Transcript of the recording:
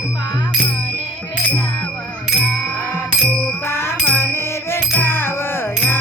तुका म्हणे भेटावया. तुका म्हणे भेटावया.